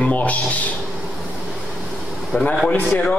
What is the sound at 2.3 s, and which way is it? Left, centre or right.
Speech, centre.